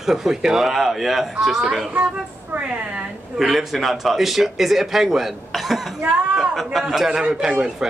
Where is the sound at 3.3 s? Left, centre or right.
Centre.